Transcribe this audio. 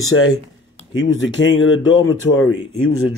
Say he was the king of the dormitory. He was a